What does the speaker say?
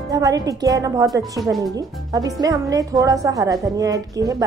हमारी टिक्किया है ना बहुत अच्छी बनेगी। अब इसमें हमने थोड़ा सा हरा धनिया ऐड की है।